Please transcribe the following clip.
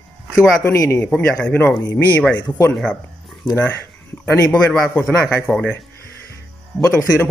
คือว่าตัวนี้นี่ผมอยากให้พี่น้องนี่มีไว้ทุกคนนะครับ นี่นะ อันนี้บ่แม่นว่าโฆษณาขายของเด้ บ่ต้องซื้อนำ